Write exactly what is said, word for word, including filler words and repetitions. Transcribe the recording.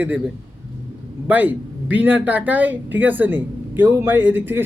দেবে ভাই বিনা টাকায়, ঠিক আছে নি? কেউ ভাই এদিক থেকে।